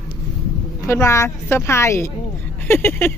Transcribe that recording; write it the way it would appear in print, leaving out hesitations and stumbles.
เพิ่นว่าเซอร์ไพรส์